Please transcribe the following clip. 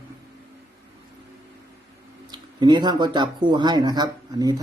ทีนี้ท่านก็จับคู่ให้นะครับ อันนี้